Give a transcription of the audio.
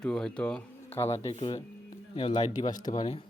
একটু হয়তো কালারটা একটু লাইট ডিপ আসতে পারে।